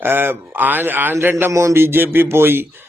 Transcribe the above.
ആന്റണിയുടെ മോൻ BJP പോയി.